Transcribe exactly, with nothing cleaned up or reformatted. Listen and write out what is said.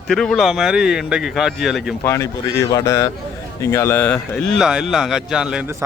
திருவிழா மாதிரி இன்றைக்கு காட்சி அளிக்கும். பானிபூரி, வடை, இங்கால எல்லாம் எல்லாம் கச்சான்லேருந்து.